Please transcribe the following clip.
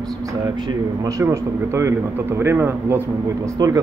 Сообщи в машину, чтобы готовили на то-то время, лоцман будет во столько.